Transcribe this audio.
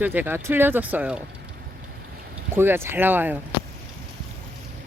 제가 틀려졌어요. 고기가 잘 나와요.